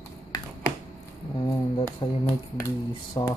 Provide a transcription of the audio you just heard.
And that's how you make the sauce.